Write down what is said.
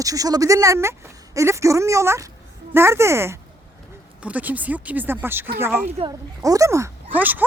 Kaçmış olabilirler mi? Elif, görünmüyorlar. Nerede? Burada kimse yok ki bizden başka ya. El gördüm. Orada mı? Koş koş.